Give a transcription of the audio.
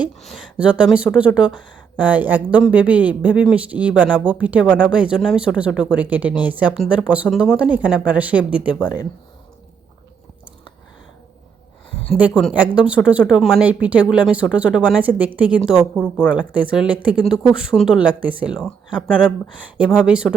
যত আমি ছোটো ছোটো একদম বেবি বেবি মিষ্টি বানাবো, পিঠে বানাবো, এই জন্য আমি ছোটো ছোটো করে কেটে নিয়েছি। আপনাদের পছন্দ মতন এখানে আপনারা শেপ দিতে পারেন। দেখুন একদম ছোট ছোট, মানে এই পিঠেগুলো আমি ছোট ছোট বানাইছি, দেখতে কিন্তু অপরূপ লাগতেছিল, দেখতে কিন্তু খুব সুন্দর লাগতেছিল। আপনারা এভাবেই ছোটো।